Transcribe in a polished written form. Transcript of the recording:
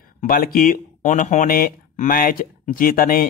बल्कि उन्होंने मैच जीतने।